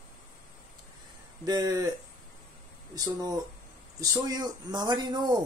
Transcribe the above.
で、そういう周りの